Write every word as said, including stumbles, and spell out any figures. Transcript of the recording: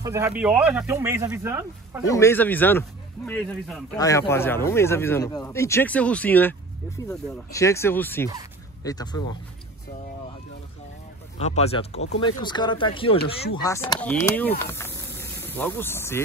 Fazer rabiola, já tem um mês avisando. Fazer Um mês avisando. Um mês avisando. Aí, rapaziada, um mês avisando. E tinha que ser russinho, né? Eu fiz a dela. Tinha que ser russinho. Eita, foi mal. Só rabiola, só. Rapaziada, olha como é que os caras tá aqui hoje. Churrasquinho. Logo cedo.